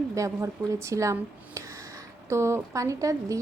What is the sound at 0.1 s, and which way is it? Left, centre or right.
A woman's voice, right.